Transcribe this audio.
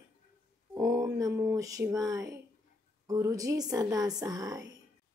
ઓમ નમો શિવાય, ગુરુજી સદા સહાય.